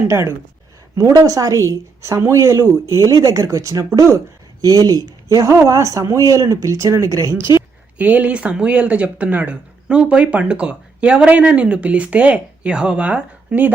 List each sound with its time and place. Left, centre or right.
0.1 s a woman's voice: right
7.9 s speech: centre